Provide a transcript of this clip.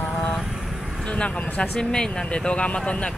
ちょっとなんかもう写真メインなんで動画あんま撮んなく。